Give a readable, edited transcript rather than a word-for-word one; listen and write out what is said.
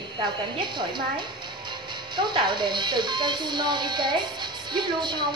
Tạo cảm giác thoải mái. Cấu tạo đệm từ cao su non y tế giúp lưu thông.